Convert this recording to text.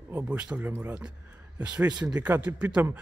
Obustavljamo rad. Svi sindikati, pitam.